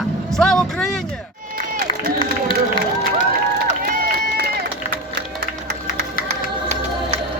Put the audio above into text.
Слава Україні!